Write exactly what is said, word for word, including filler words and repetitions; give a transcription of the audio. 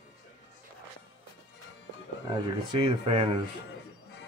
As you can see, the fan is